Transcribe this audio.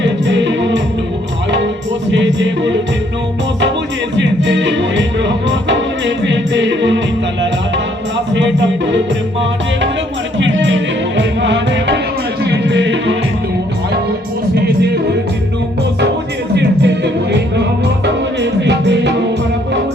నిన్ను ఆయువు పోసే దేవుడు నిన్ను మోసము చేసిండే. నిన్ను మోసము చేసిండేమో. నీ తల రాత రాసేటప్పుడు బ్రహ్మాదేవుడు మరిచిండే. బ్రహ్మదేవుడు మర్చిండేమో. నిన్ను ఆయువు పోసే దేవుడు నిన్ను మోసము చేసిండే. నిన్ను మోసము చేసిండేమో. మనకు.